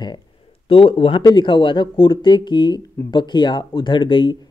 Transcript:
है। तो वहाँ पे लिखा हुआ था कुर्ते की बखिया उधड़ गई।